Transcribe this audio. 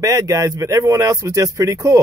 Bad guys, but everyone else was just pretty cool.